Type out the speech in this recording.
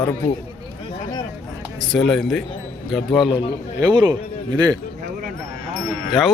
తరపు సేల్ అయింది. గద్వాల. ఏ ఊరు మీది? యా?